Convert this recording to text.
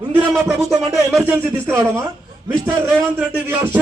ఇందిరమ్మ ప్రభుత్వం అంటే emergency తీసుకురావడమా? Mister Revanth Reddy, we are.